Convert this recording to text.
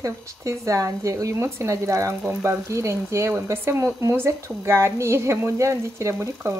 Nshuti zanjye, uyu munsi nagiraga ngo mbabwire njyewe, mbese muze tuganire, munyandikire muri.